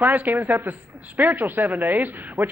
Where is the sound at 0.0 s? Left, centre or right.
Right.